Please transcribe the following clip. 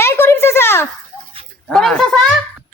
এই করিম চাচা, করিম চাচা।